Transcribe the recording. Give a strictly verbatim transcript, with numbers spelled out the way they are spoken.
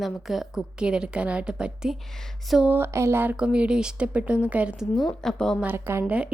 നമുക്ക് കുക്ക് ചെയ്തെടുക്കാനായിട്ട് പറ്റി. സോ എല്ലാവർക്കും വീഡിയോ ഇഷ്ടപ്പെട്ടു എന്ന് കരുതുന്നു. അപ്പോൾ മറക്കാണ്ട്.